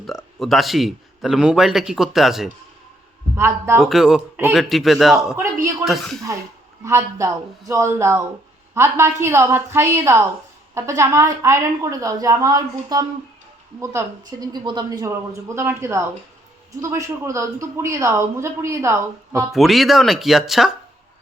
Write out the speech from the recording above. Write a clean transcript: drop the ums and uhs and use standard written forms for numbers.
ও দাসী, তাহলে মোবাইলটা কি করতে আছে? ভাত দাও। ওকে টিপে দাও। শখ করে বিয়ে করেছি ভাই, ভাত দাও, জল দাও, ভাত মাখিয়ে দাও, ভাত খাইয়ে দাও, তারপর জামা আয়রন করে দাও, জামার বোতাম বোতাম সেদিনকে বোতাম নিয়ে ঝগড়া করেছো, বোতাম আটকে দাও, জুতো পরিষ্কার করে দাও, জুতো পরিয়ে দাও, মোজা পরিয়ে দাও। ও, পরিয়ে দাও নাকি? আচ্ছা।